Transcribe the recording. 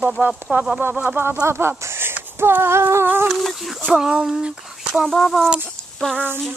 Bum, bum, bum, bum, bum, bum, bum, bum, bum, bum, bum, bum, bum.